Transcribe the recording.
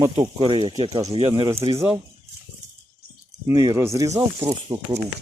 Шматок кори, як я кажу, я не розрізав. Не розрізав просто кору.